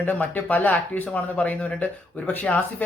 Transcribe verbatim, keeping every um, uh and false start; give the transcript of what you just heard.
മറ്റ് പല ആക്ടേഴ്സുമാണെന്ന് പറയുന്നവരുണ്ട്. ഒരുപക്ഷെ ആസിഫ്.